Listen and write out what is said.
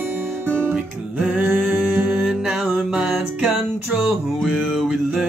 We can learn our minds control. Will we learn?